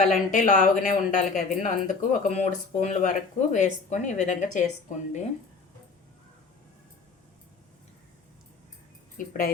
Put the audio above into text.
అంటే లావుగానే ఉండాలి కదండి, అందుకు ఒక 3 స్పూన్ల వరకు వేసుకొని ఈ విధంగా చేసుకోండి. ఇప్పుడు.